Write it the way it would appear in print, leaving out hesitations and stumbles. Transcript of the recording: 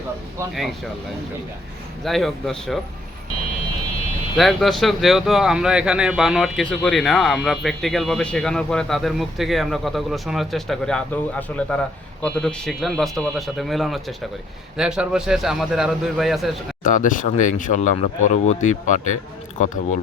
পারবো। ইনশাল্লাহ ইনশাল্লাহ। যাই হোক দর্শক, যেহেতু আমরা এখানে বানোয়াট কিছু করি না, আমরা প্র্যাকটিক্যালভাবে শেখানোর পরে তাদের মুখ থেকে আমরা কথাগুলো শোনার চেষ্টা করি, আদৌ আসলে তারা কতটুকু শিখলেন বাস্তবতার সাথে মেলানোর চেষ্টা করি। যাই হোক, সর্বশেষ আমাদের আরো দুই ভাই আছে, তাদের সঙ্গে ইনশাল্লাহ আমরা পরবর্তী পার্টে কথা বলবো।